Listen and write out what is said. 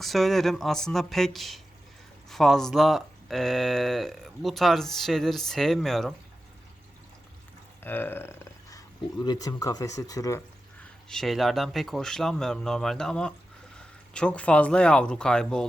Söylerim aslında pek fazla bu tarz şeyleri sevmiyorum. Bu üretim kafesi türü şeylerden pek hoşlanmıyorum normalde ama çok fazla yavru kaybı.